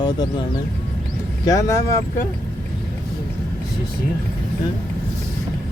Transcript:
സഹോദരനാണ്. ക്യാ നാം ഹൈ ആപ്കാ? Shishir.